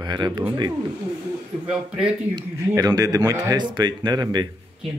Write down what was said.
Era bonito. O véu preto e vinha. Era um dedo de muito respeito, não era mesmo? Tinha.